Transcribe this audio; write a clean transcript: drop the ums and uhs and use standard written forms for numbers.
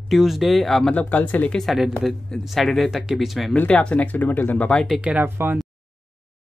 Tuesday, मतलब कल से लेके सैटरडे तक के बीच में। मिलते हैं आपसे नेक्स्ट वीडियो में। Till then bye bye, take care, have fun.